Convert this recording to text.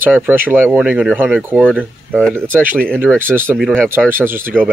Tire pressure light warning on your Honda Accord. It's actually an indirect system. You don't have tire sensors to go